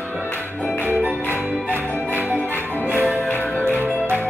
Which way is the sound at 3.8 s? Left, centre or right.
Right.